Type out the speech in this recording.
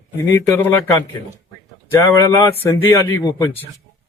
तिन्ही टर्मला काम केलं. ज्या वेळेला संधी आली ओपनची.